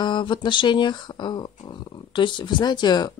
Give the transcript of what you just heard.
в отношениях. То есть, вы знаете,